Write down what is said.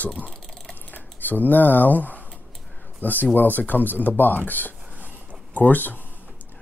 So now, let's see what else it comes in the box. Of course,